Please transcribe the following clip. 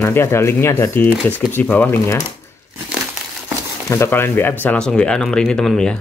Nanti ada linknya, ada di deskripsi bawah linknya. Atau kalian WA bisa langsung WA nomor ini teman-teman ya.